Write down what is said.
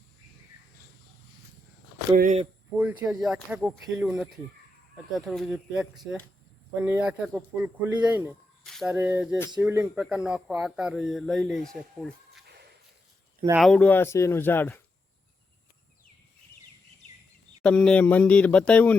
તો એ ફૂલ છે જે આખે આખું ખીલું નથી, અત્યારે થોડુંક જે પેક છે, પણ એ આખે આખું ફૂલ ખુલી જાય ને ત્યારે જે શિવલિંગ પ્રકારનો આખો આકાર એ લઈ લે છે ફૂલ. અને આવડું આ છે એનું ઝાડ. તમને મંદિર બતાવ્યું.